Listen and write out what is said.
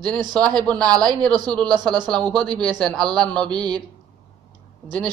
যিনি সাহেবুন আলাইনি রাসূলুল্লাহ সাল্লাল্লাহু আলাইহি সাল্লাম উপাধি পেয়েছেন, আল্লাহর নবীর যিনি।